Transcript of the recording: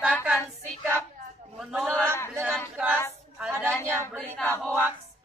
Menyatakan sikap menolak dengan keras adanya berita hoaks.